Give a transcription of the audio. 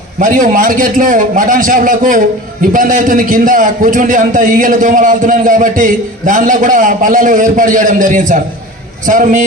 మరియు మార్కెట్లో మటన్ షాప్లకు ఇబ్బంది అవుతుంది, కింద కూర్చుండి అంత ఈగలు దోమలు ఆలుతున్నాయి కాబట్టి దానిలో కూడా బల్లలు ఏర్పాటు చేయడం జరిగింది సార్. సార్ మీ.